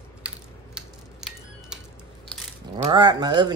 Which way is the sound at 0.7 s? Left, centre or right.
Centre.